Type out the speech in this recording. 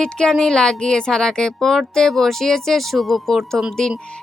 ছিটকানি লাগিয়ে সারাকে পড়তে বসিয়েছে শুভ প্রথম দিন।